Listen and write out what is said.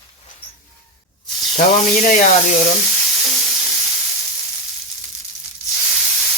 Tavamı yine yağlıyorum.